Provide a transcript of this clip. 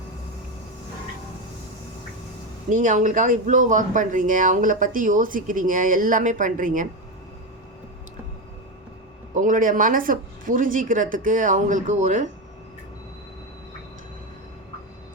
நீங்கள் அவங்களுக்காக இவ்வளோ ஒர்க் பண்ணுறீங்க, அவங்கள பற்றி யோசிக்கிறீங்க, எல்லாமே பண்ணுறீங்க. உங்களுடைய மனசை புரிஞ்சிக்கிறதுக்கு அவங்களுக்கு ஒரு